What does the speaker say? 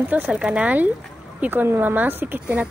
Al canal y con mi mamá, así que estén.